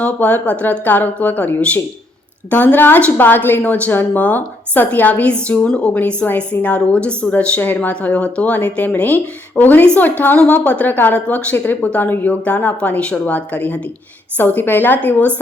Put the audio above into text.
પર પત્રકારત્વ કર્યું છે. ધનરાજ બાગલેનો જન્મ 27 જૂન 1980ના રોજ સુરત શહેરમાં થયો હતો અને તેમણે 1998માં પત્રકારત્વ ક્ષેત્રે પોતાનું યોગદાન આપવાની શરૂઆત કરી હતી. સૌથી પહેલા તેઓ